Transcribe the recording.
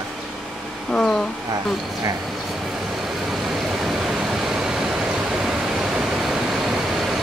哦。哎。